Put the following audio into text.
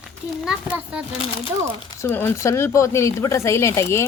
ತಿನ್ನ ಪ್ರಸಾದನ ಇದು. ಒಂದು ಸ್ವಲ್ಪ ಹೊತ್ತು ನೀನು ಇದ್ಬಿಟ್ರೆ ಸೈಲೆಂಟಾಗಿ.